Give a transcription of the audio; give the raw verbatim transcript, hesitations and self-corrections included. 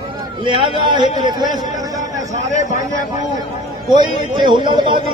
लिहाजा एक रिक्वेस्ट करदा मैं सारे भाइयों को, कोई इत्थे हुल्लड़बाजी।